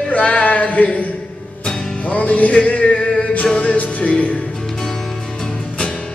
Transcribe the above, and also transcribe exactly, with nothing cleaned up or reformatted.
Right here on the edge of this pier.